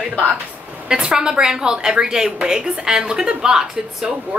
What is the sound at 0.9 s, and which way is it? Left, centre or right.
A woman's voice, centre.